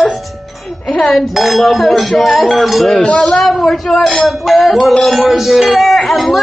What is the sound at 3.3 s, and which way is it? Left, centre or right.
A woman's voice, centre.